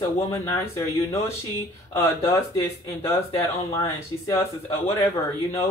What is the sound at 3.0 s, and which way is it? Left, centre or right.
Speech, centre.